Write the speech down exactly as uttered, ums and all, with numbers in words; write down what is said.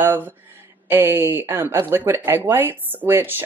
Of a, um, of liquid egg whites, which